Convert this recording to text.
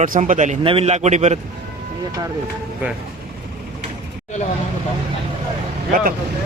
Plot संपत आली, नवीन लागवडी परत. बर. आता.